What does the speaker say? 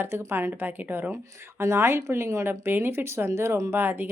வாரத்துக்கு 12 பாக்கெட் வரும். அந்த ஆயில் புல்லிங்கோட பெனிஃபிட்ஸ் வந்து ரொம்ப அதிகம்.